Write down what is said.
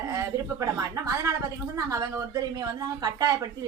விருப்பப்பட மாட்டோம். அதனால பாத்தீங்கன்னா நாங்க அவங்க ஒருத்தரையுமே வந்து நாங்க கட்டாயப்படுத்தி.